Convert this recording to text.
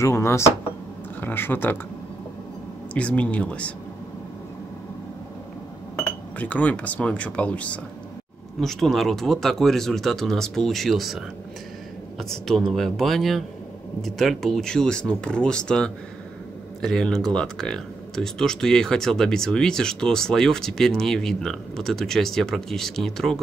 Уже у нас хорошо так изменилось. Прикроем, посмотрим, что получится. Ну что, народ, вот такой результат у нас получился. Ацетоновая баня. Деталь получилась, ну просто реально гладкая. То есть то, что я и хотел добиться. Вы видите, что слоев теперь не видно. Вот эту часть я практически не трогал.